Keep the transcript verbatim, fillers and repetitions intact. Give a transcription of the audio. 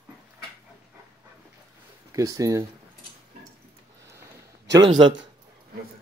Kestinje. Čelem zad.